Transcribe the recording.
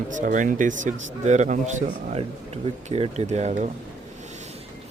76 dirhams advocate ಇದೆ ಅದು.